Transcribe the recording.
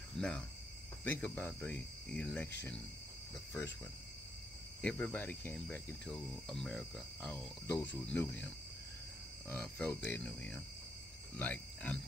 Now, think about the election, the first one. Everybody came back and told America how those who knew him felt they knew him. Like I'm